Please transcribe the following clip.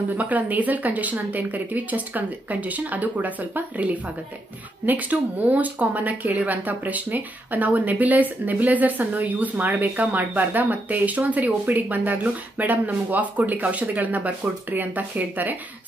ಮಕ್ಕಳ nasal congestion ಅಂತ ಏನ್ ಕರಿತೀವಿ, ಚೆಸ್ಟ್ ಕಂಜೆಷನ್, ಅದು ಕೂಡ ಸ್ವಲ್ಪ ರಿಲೀಫ್ ಆಗುತ್ತೆ. Next most common ಆಗಿ ಕೇಳಿರುವಂತಹ ಪ್ರಶ್ನೆ, ನಾವು ನೆಬ್ಯುಲೈಸರ್ಸ್ ಅನ್ನು ಯೂಸ್ ಮಾಡಬೇಕಾ ಮಾಡಬಾರ್ದಾ? ಮತ್ತೆ ಎಷ್ಟೊಂದ್ಸರಿ OPD ಬಂದಾಗ್ಲೂ ಮೇಡಮ್ ನಮ್ಗೆ ಆಫ್ ಕೊಡ್ಲಿಕ್ಕೆ ಔಷಧಿಗಳನ್ನ ಬರ್ಕೊಟ್ರಿ ಅಂತ ಕೇಳ್ತಾರೆ.